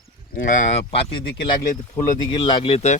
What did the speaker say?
पाती देखील लागले, फुलं देखील लागले. तर.